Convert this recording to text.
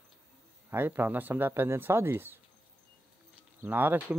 Aí pronto, nós estamos dependendo só disso. Na hora que o